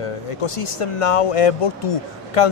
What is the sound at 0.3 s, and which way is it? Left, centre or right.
Speech, left.